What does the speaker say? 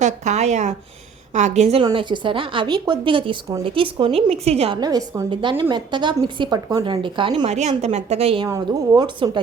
కాయ గింజలు ఉన్నాయి చూసారా, అవి కొద్దిగా తీసుకోండి. తీసుకొని మిక్సీ జార్లో వేసుకోండి. దాన్ని మెత్తగా మిక్సీ పట్టుకొని రండి. కానీ మరీ అంత మెత్తగా ఏమవదు. ఓట్స్ ఉంటాయి.